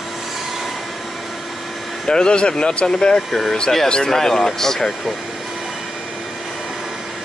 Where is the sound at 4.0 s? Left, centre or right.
Centre.